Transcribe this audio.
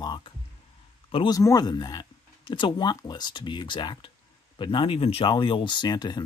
But it was more than that. It's a want list, to be exact. But not even jolly old Santa himself.